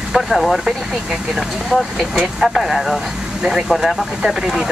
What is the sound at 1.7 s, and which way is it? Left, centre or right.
Speech, centre.